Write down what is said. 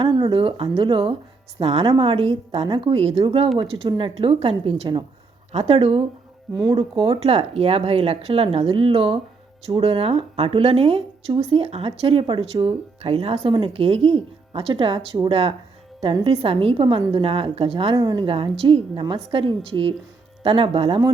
గజాననుడు అందులో స్నానమాడి తనకు ఎదురుగా వచ్చుచున్నట్లు కనిపించెను. అతడు 3,50,00,000 నదుల్లో చూడున అటులనే చూసి ఆశ్చర్యపడుచు కైలాసమునకేగి అచట చూడ తండ్రి సమీపమందున గజాననుని గాంచి నమస్కరించి తన బలము.